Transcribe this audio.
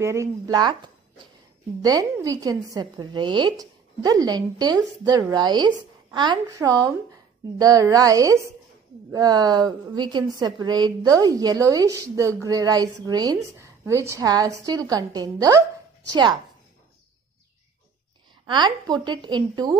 Bearing black. Then we can separate the lentils, the rice, and from the rice we can separate the yellowish, the rice grains which has still contain the chaff, and put it into